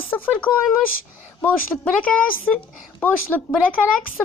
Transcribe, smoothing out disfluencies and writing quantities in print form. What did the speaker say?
0 koymuş. Boşluk bırakarak.